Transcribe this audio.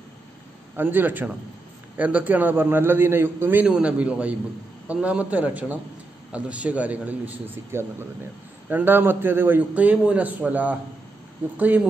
5 ലക്ഷണം എന്തൊക്കെയാണ് പറഞ്ഞത്? അല്ലദീന യുഅ്മിനൂന ബിൽ ഗൈബ്. ഒന്നാമത്തെ ലക്ഷണം അദൃശ്യ കാര്യങ്ങളിൽ വിശ്വസിക്കുക എന്നുള്ളത് തന്നെയാണ്. രണ്ടാമത്തേത് വയുഖീമൂന സ്വലാഹ്, യുഖീമു.